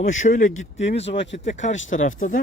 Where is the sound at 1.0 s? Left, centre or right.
Left.